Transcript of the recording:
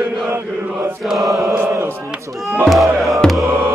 Hrvatska.